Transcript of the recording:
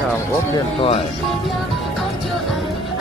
Hàng ốp điện thoại.